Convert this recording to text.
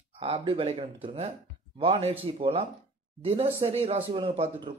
அப்படியே bell icon கொடுத்துருங்க. வா நிகழ்ச்சி போகலாம். தினசரி ராசி பலன்கள் பார்த்துட்டு இருக்கோம்.